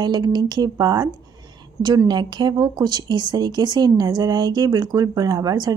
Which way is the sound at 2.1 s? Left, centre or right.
Right.